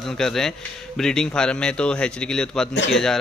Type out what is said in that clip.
कर रहे हैं। ब्रीडिंग फार्म है तो हैचरी के लिए उत्पादन किया जा रहा है।